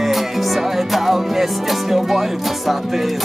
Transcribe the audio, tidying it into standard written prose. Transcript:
Все это вместе с любой высоты.